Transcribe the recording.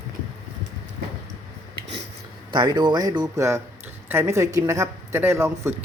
ถ่ายวิดีโอไว้ให้ดูเผื่อใครไม่เคยกินนะครับ จะได้ลองฝึก